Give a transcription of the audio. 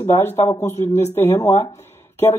Cidade estava construída nesse terreno A, que era